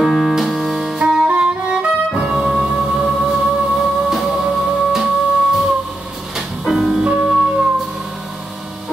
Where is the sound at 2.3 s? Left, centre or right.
Centre.